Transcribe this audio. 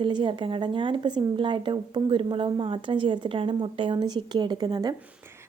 ചേർക്കാം കേട്ടോ. ഞാനിപ്പോൾ സിമ്പിളായിട്ട് ഉപ്പും കുരുമുളകും മാത്രം ചേർത്തിട്ടാണ് മുട്ടയൊന്ന് ചിക്കി എടുക്കുന്നത്.